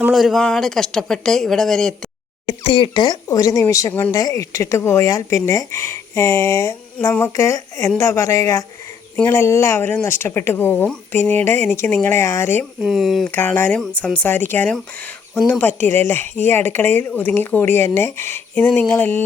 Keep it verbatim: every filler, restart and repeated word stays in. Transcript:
നമ്മൾ ഒരുപാട് കഷ്ടപ്പെട്ട് ഇവിടെ വരെ എത്തി എത്തിയിട്ട് ഒരു നിമിഷം കൊണ്ട് ഇട്ടിട്ട് പോയാൽ പിന്നെ നമുക്ക് എന്താ പറയുക, നിങ്ങളെല്ലാവരും നഷ്ടപ്പെട്ടു പോകും. പിന്നീട് എനിക്ക് നിങ്ങളെ ആരെയും കാണാനും സംസാരിക്കാനും ഒന്നും പറ്റിയില്ല അല്ലേ? ഈ അടുക്കളയിൽ ഒതുങ്ങിക്കൂടി എന്നെ ഇന്ന് നിങ്ങളെല്ലാ.